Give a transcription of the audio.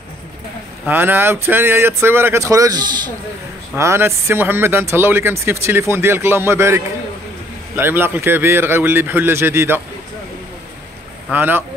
أنا عاوتاني هي التصويره كتخرج. أنا السي محمد غنتهلاو لك مسكين في التليفون ديالك، اللهم بارك. العملاق الكبير غيولي بحله جديدة. أنا.